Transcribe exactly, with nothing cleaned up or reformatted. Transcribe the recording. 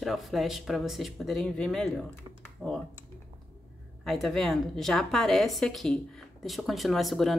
Tirar o flash para vocês poderem ver melhor, ó. Aí, tá vendo? Já aparece aqui. Deixa eu continuar segurando.